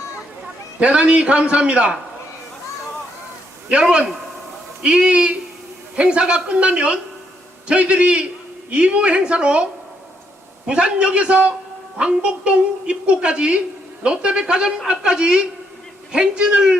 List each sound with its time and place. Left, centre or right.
0.8 s a man's voice: right
3.7 s a woman's voice: centre
10.7 s a woman's voice: centre